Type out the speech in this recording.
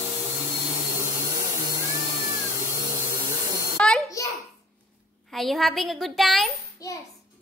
Yes. Are you having a good time? Yes.